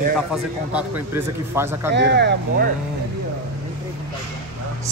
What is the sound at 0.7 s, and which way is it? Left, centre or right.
A man's voice, centre.